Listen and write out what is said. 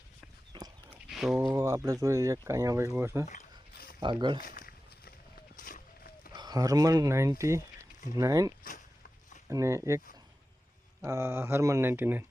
તો આપણે જોઈએ, એક અહીંયા વાવ્યો છે આગળ હરમન 99 અને એક હરમન 99.